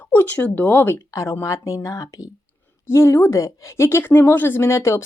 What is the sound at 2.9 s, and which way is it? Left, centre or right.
Speech, left.